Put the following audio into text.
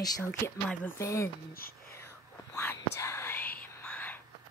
I shall get my revenge. One time.